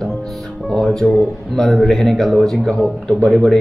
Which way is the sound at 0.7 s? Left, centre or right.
Centre.